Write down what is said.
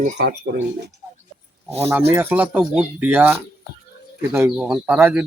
কোনো কাজ করেন না। এখন আমি একলা তো ভোট দিয়া কি হইব? এখন তারা যদি।